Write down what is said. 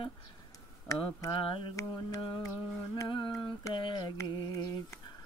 फाल्गुन के गीत।